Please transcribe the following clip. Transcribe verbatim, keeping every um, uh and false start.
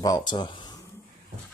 About to.